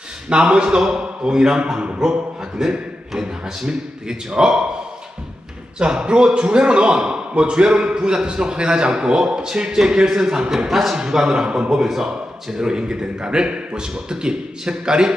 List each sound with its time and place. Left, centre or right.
0.3 s a man's voice: right
5.8 s a man's voice: right
10.7 s speech: centre
10.9 s a man's voice: centre
11.4 s a man's voice: right
11.7 s a man's voice: centre
12.0 s a man's voice: centre